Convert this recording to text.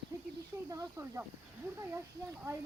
Peki bir şey daha soracağım. Burada yaşayan aile.